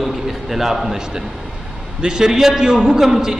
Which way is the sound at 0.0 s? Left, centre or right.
Centre.